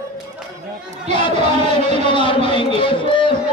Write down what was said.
क्या दोबारा मार पाएंगे?